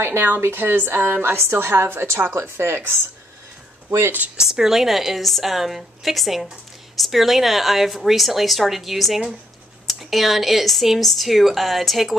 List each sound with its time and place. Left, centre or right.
0.0 s a woman's voice: right
4.4 s a woman's voice: centre